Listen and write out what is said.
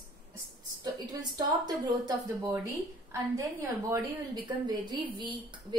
It will stop the growth of the body, and then your body will become very weak,